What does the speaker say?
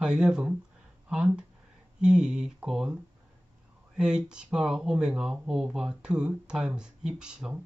11 and E equal h bar omega over 2 times epsilon.